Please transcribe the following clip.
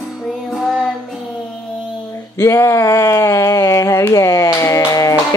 We were me. Yeah，好嘢。